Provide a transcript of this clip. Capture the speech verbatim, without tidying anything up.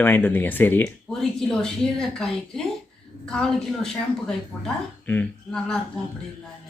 வாங்கிட்டு வந்தீங்க, சரி. ஒரு கிலோ சீகக்காய்க்கு கால் கிலோ ஷாம்பு காய் போட்டால் ம் நல்லாயிருக்கும் அப்படின்னாங்க.